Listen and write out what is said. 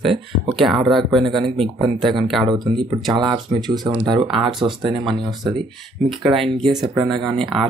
Okay, add రాకపోయినా కానీ మీకు అంతే కనుక యాడ్ అవుతుంది. ఇప్పుడు చాలా యాప్స్ మీరు చూసే ఉంటారు, యాడ్స్ వస్తేనే మనీ వస్తుంది. మీకు ఇక్కడ ఇన్ కేస్ ఎప్పుడైనా కానీ యాడ్స్